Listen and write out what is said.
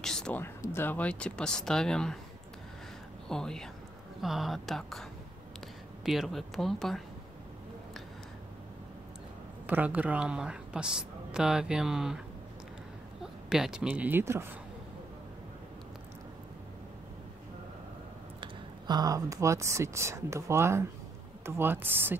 Давайте поставим... Ой, так, первая помпа. Программа. Поставим 5 миллилитров. А в 22, 20.